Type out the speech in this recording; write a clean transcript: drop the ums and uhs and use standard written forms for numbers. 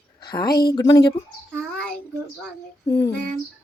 Hi, good morning చెప్పు. Hi, good morning ma'am.